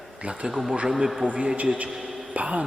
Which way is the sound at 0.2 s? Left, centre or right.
Right.